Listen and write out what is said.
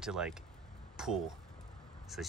To like pull. So